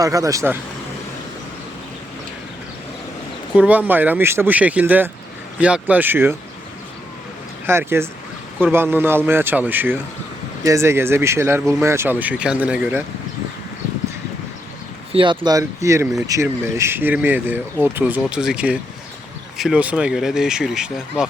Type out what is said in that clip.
Arkadaşlar, Kurban Bayramı işte bu şekilde yaklaşıyor. Herkes kurbanlığını almaya çalışıyor. Geze geze bir şeyler bulmaya çalışıyor kendine göre. Fiyatlar 23, 25, 27, 30, 32 kilosuna göre değişiyor işte. Bak.